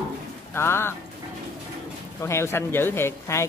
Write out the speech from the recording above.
Đó. Con heo xanh dữ thiệt, hai.